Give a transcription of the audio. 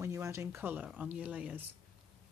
When you add in colour on your layers.